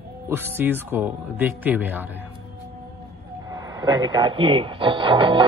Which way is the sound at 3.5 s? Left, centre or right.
Centre.